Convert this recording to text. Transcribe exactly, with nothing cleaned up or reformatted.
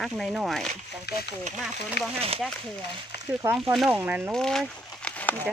ผักน้อย ตั้งแต่ปลูกมาฝนบ่ห้ามจักเทื่อ ๆคือของพ่อโหน่งนั่นโอ้ย มีแต่